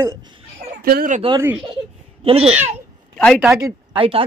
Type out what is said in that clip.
Telugu రా Gauri, Telugu. I talk it, I talk.